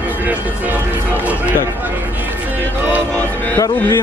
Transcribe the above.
Так. Хоругви.